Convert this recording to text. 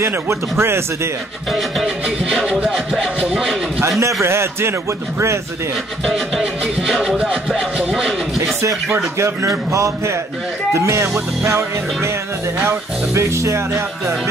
Dinner with the president. I never had dinner with the president. Except for the governor, Paul Patton, the man with the power and the man of the hour. A big shout out to